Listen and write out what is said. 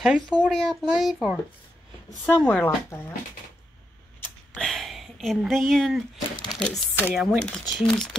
$2.40, I believe, or somewhere like that. And then, let's see, I went to Choose.